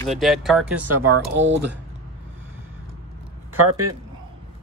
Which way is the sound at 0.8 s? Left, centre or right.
Right.